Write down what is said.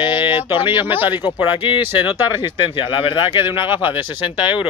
Tornillos metálicos por aquí, se nota resistencia. La verdad que de una gafa de 60 euros.